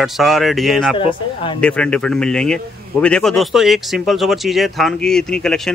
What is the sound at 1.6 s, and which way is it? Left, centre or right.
A man's voice, centre.